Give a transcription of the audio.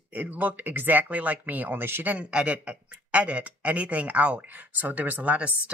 It looked exactly like me, only she didn't edit anything out. So there was a lot of stuff.